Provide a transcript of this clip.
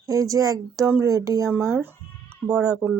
এই যে একদম রেডি আমার বড়াগুলো।